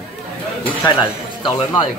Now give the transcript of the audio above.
Kuv ntshai lam txaus lawv noj.